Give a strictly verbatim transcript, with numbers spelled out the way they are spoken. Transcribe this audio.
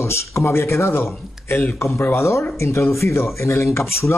Cómo había quedado el comprobador introducido en el encapsulado.